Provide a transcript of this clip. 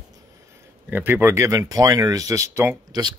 You know, people are giving pointers, just don't, just